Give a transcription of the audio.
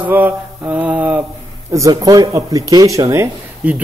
За кой application е и.